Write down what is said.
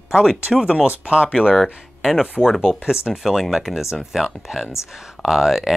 Probably two of the most popular and affordable piston filling mechanism fountain pens.